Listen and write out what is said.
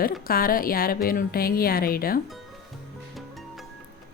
ಖಾರ ಯಾರ ಬೇನುಂಟ ಹೆಂಗೆ ಯಾರ ಇಡ.